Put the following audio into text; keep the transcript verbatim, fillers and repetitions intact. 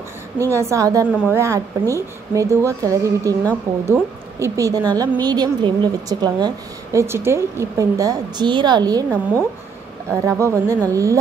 நீங்கள் சாதாரணமாகவே ஆட் பண்ணி மெதுவாக கிளறி விட்டிங்கன்னா போதும். இப்போ இதை நல்லா மீடியம் ஃப்ளேமில் வச்சுக்கலாங்க. வச்சுட்டு இப்போ இந்த ஜீராலேயே நம்ம ரவை வந்து நல்லா.